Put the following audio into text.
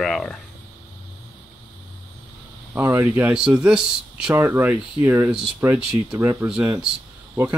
Hour. Alrighty guys, so this chart right here is a spreadsheet that represents what kind